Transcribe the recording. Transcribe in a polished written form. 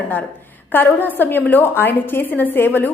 అన్నారు. కరోనా సమయంలో ఆయన చేసిన సేవలు.